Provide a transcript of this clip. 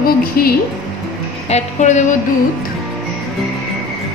ঘি অ্যাড করে দেবো দুধ।